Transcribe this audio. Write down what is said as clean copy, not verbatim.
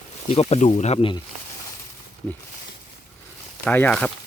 นี่ก็ประดู่นะครับนี่ ตายยากครับ